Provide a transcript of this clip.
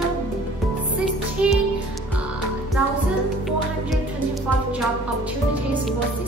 60,425 job opportunities for